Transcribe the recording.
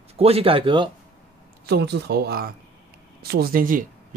国企改革、中字头啊，数字经济。